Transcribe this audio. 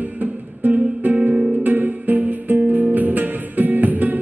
(no speech)